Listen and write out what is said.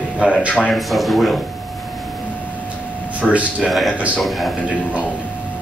Triumph of the Will. First episode happened in Rome.